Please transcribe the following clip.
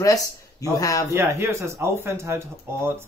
Address, you have... Yeah, here it says Aufenthaltsort.